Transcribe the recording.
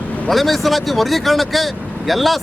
ಒಳ ಮೀಸಲಾತಿ ವರ್ಗೀಕರಣಕ್ಕೆ ಎಲ್ಲ.